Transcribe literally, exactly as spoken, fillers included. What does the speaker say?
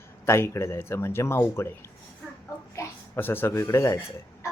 ताईकडे जायचं म्हणजे माऊकडे. ओके. असं सगळीकडे जायचं आहे.